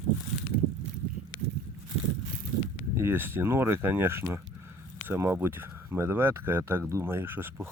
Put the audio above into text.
Є і нори, звісно. Це, мабуть, медведка, я так думаю, щось.